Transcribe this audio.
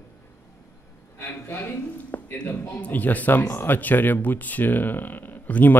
Я сам ачарья, будь внимателен.